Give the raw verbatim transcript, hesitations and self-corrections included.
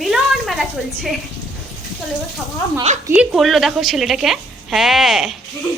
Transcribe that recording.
মিলন মেলা চলছে। চলো এবার খাওয়া। মা কি করলো দেখো ছেলেটাকে। হ্যাঁ।